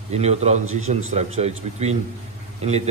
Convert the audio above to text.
In your transition stroke. So it's between inlet.